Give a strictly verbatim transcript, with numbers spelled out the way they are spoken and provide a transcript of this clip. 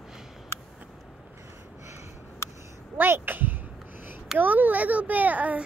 Like, go a little bit uh,